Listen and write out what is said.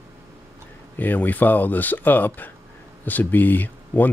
And we follow this up, this would be 1